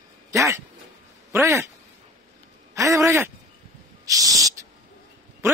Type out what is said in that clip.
Gel. Buraya gel. Haydi buraya gel. Şşt.